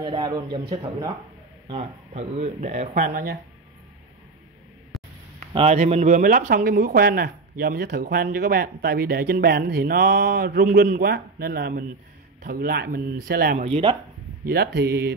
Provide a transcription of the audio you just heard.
Luôn. Giờ mình sẽ thử nó, thử để khoan nó nha. Rồi thì mình vừa mới lắp xong cái mũi khoan nè, giờ mình sẽ thử khoan cho các bạn. Tại vì để trên bàn thì nó rung rinh quá nên là mình thử lại, mình sẽ làm ở dưới đất. Dưới đất thì.